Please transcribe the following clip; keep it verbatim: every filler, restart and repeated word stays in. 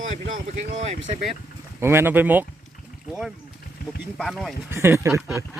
น้อยพี่น้องไปเค็งน้อยไปใส่เบ็ด บ่แม่นเอาไปหมก โอ้ยบ่กินปลาน้อย